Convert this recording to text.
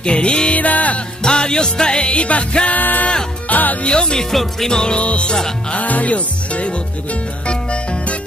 Querida, adiós ta'e ipaha, adiós mi flor primorosa, adiós.